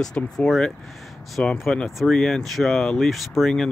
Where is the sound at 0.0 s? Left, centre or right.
Centre.